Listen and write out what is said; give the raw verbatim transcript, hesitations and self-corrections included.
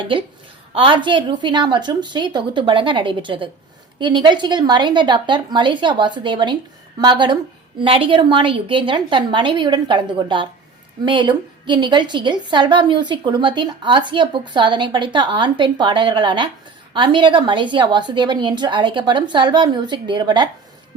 அரங்கில் ஆர்ஜே ரூஃபினா மற்றும் ஸ்ரீ தொகுத்து வழங்க நடைபெற்றது. இந்நிகழ்ச்சியில் மறைந்த டாக்டர் மலேசியா வாசுதேவனின் மகனும் நடிகருமான யுகேந்திரன் தன் மனைவியுடன் கலந்து கொண்டார். மேலும் இந்நிகழ்ச்சியில் சல்வா மியூசிக் குழுமத்தின் ஆசிய புக் சாதனை படைத்த ஆண் பெண் பாடகர்களான அமீரக மலேசியா வாசுதேவன் என்று அழைக்கப்படும் சல்வா மியூசிக் நிறுவனர்.